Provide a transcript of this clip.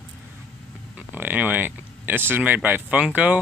But anyway, this is made by Funko.